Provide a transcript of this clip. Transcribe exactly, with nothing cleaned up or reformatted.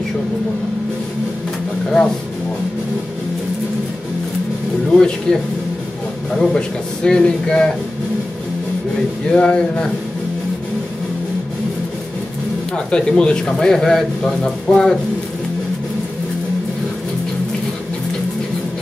Еще одну можно. Так, раз. Вот. Кулечки. Вот. Коробочка целенькая. Все идеально. А, кстати, музычка моя играет, Torn Apart.